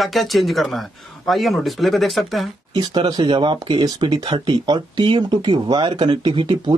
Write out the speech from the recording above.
क्या क्या चेंज करना है। आइए हम लोग डिस्प्ले पे देख सकते हैं। इस तरह से जब आपके SPD 30 और TM2 की वायर कनेक्टिविटी पूरी।